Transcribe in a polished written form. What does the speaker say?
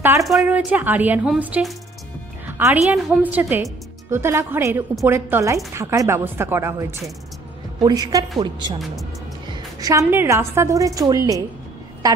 তারপরে রয়েছে আরিয়ান হোমস্টে। আরিয়ান হোমস্টেতে দোতলা ঘরের উপরের তলায় থাকার ব্যবস্থা করা হয়েছে, পরিষ্কার পরিচ্ছন্ন। সামনের রাস্তা ধরে চললে তার